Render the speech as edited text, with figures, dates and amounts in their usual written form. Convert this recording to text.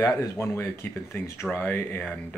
That is one way of keeping things dry and